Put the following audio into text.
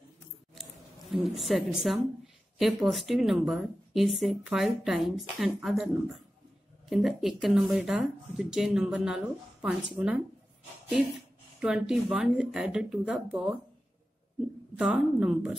Second sum, a positive number is 5 times another number. کہندا اک number جیہڑا دوجے نمبر نالوں 5 گنا۔ If 21 is added to the both the numbers.